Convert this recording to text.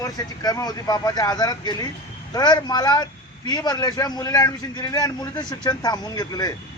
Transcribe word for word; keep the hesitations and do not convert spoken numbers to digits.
वर्षाची कमी होती, बापाच्या आजारात गेली, तर मला फी भरल्याशिवाय मुलीला ॲडमिशन दिलेली आणि मुलीचं शिक्षण थांबवून घेतलेलं आहे.